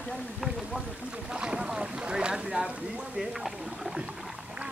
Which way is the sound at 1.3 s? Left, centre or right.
Centre.